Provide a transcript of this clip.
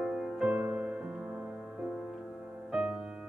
(no speech)